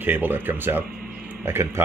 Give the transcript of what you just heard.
cable that comes out. I can